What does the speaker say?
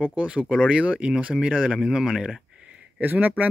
Poco su colorido y no se mira de la misma manera. Es una planta.